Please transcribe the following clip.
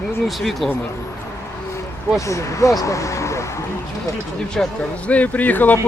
Ну, світлого майбутнього. Ось вони, будь ласка, дівчатка. З нею приїхала.